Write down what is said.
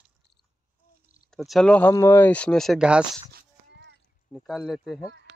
तो चलो हम इसमें से घास निकाल लेते हैं।